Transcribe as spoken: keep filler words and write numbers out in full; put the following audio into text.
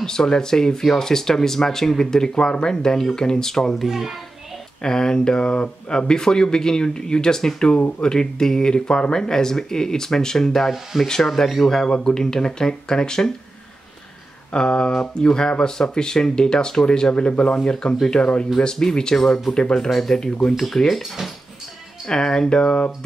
So let's say if your system is matching with the requirement, then you can install the, and uh, uh, before you begin, you, you just need to read the requirement, as it's mentioned that make sure that you have a good internet connection, uh, you have a sufficient data storage available on your computer or U S B, whichever bootable drive that you're going to create, and uh,